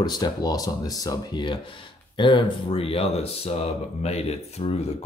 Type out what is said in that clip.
Put a step loss on this sub here. Every other sub made it through the